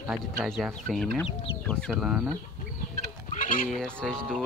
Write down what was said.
Lá de trás é a fêmea, porcelana. E essas duas.